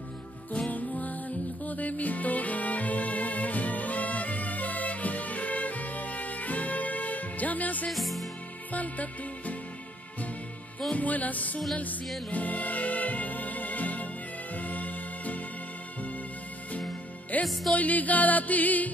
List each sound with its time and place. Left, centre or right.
0.7 s music: left
7.9 s music: centre
8.7 s music: left
10.9 s music: left
17.3 s music: left